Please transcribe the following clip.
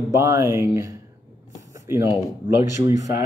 Buying, you know, luxury fashion.